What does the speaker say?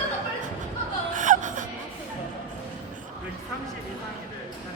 130 이상이래.